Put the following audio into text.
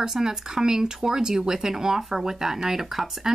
Person that's coming towards you with an offer with that Knight of Cups.